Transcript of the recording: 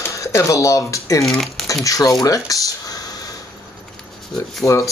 Ever loved in control decks. Well,